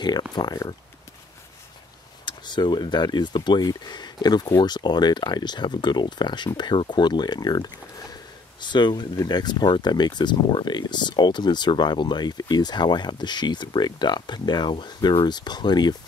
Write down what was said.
Campfire. So that is the blade, and of course on it I just have a good old-fashioned paracord lanyard. So the next part that makes this more of a ultimate survival knife is how I have the sheath rigged up. Now, there is plenty of